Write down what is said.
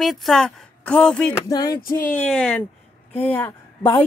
Sa COVID-19. Kaya, bye.